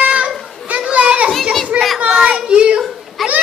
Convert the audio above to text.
And let us just remind you.